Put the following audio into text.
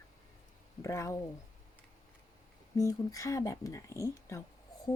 เรา มีคุณค่าแบบไหนเรา